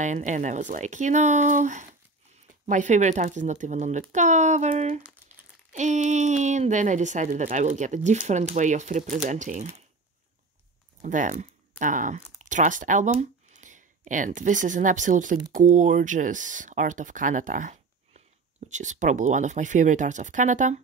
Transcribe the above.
And I was like, you know, my favorite art is not even on the cover. And then I decided that I will get a different way of representing the Trust album. And this is an absolutely gorgeous art of Kanata, which is probably one of my favorite arts of Kanata.